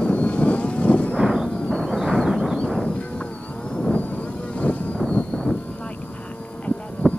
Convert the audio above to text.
Flight pack 11.